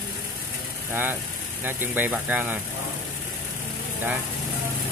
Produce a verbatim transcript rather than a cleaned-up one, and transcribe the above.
Đó, nó chuẩn bị bật ra nè. Đó.